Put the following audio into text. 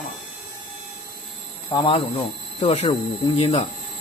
砝码总重，这个是5公斤的。